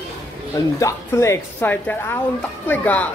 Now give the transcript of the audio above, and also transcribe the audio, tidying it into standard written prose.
Indakpile excited, indakpile.